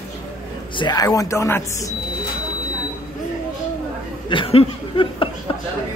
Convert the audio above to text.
Say, I want donuts.